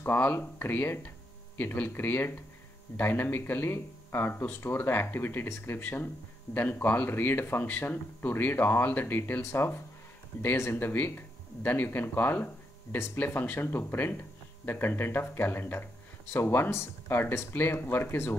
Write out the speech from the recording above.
Call create, it will create dynamically to store the activity description. Then call read function to read all the details of days in the week. Then you can call display function to print the content of calendar. So once display work is